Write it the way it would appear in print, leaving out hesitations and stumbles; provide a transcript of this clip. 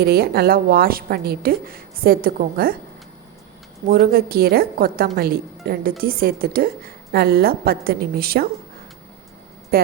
கீரையை நல்லா வாஷ் பண்ணிவிட்டு சேர்த்துக்கோங்க. முருங்கைக்கீரை, கொத்தமல்லி ரெண்டுத்தையும் சேர்த்துட்டு நல்லா 10 நிமிஷம்.